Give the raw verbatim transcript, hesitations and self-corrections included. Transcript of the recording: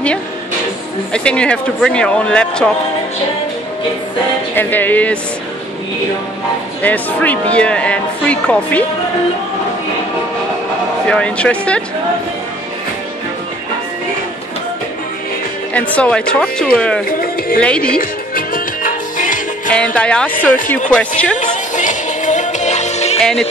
Here. I think you have to bring your own laptop. And there is there's free beer and free coffee if you're interested. And so I talked to a lady and I asked her a few questions, and it